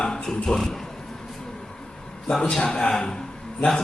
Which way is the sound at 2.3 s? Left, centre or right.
Centre.